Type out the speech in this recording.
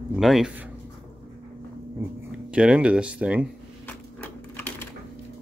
Knife and get into this thing.